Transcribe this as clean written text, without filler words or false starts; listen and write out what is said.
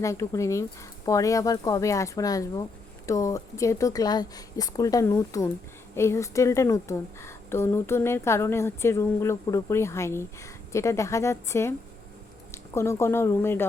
না একটু ঘুরে নিই, পরে আবার কবে আসবো না আসবো। তো যেহেতু স্কুলটা নতুন, এই হোস্টেলটা নতুন, তো নতুনের কারণে হচ্ছে রুমগুলো পুরোপুরি হয়নি। যেটা দেখা যাচ্ছে কোনো কোনো রুমে।